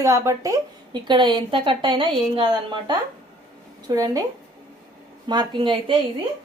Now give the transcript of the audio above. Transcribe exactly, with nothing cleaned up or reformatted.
కాబట్టి ఇక్కడ ఎంత కట్ అయినా ఏం కాదనమాట. చూడండి, మార్కింగ్ అయితే ఇది.